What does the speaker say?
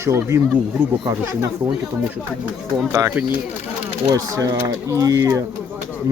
Що він був, грубо кажучи, на фронті, тому що тут був фронт в Ірпені. Ось і.